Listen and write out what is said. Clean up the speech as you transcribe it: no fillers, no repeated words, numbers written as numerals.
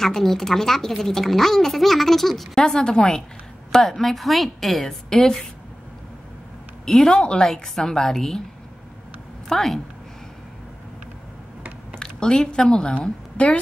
Have the need to tell me that, because if you think I'm annoying, this is me, I'm not gonna change. That's not the point. But my point is, if you don't like somebody, fine. Leave them alone. There's